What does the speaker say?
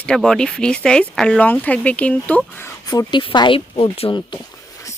Body free size আর long থাকবে কিন্তু 45 পর্যন্ত।